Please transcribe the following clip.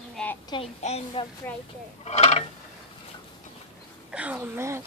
That to end up right there. Oh man.